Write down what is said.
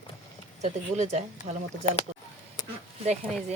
যাতে গলে যায়, ভালো মতো জাল করে। দেখেন এই যে।